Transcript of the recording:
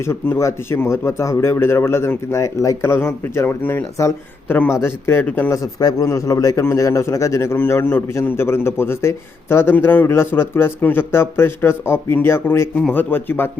शेवटपर्यंत बघा, अतिशय महत्त्वाचा हा व्हिडिओ. व्हिडिओ जर आवडला तर नक्की लाईक करा. चॅनलवरती नवीन असाल तर माझ्या शेतकरी यूट्यूब चॅनलला सबस्क्राईब करून दुसरा बेल आयकॉन म्हणजे घंटा नका, जेणेकरून माझ्याकडे नोटिफिकेशन तुमच्यापर्यंत पोहोचते. चला तर मित्रांनो, व्हिडिओला सुरुवात करूया. करू शकता, press trust of इंडियाकडून एक महत्त्वाची बातमी.